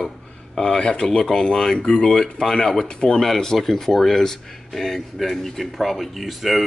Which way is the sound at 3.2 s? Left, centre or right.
Centre.